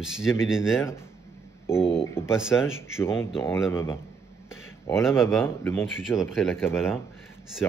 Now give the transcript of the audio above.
Le sixième millénaire, au passage, tu rentres dans Olam Haba. Olam Haba, le monde futur d'après la Kabbalah, c'est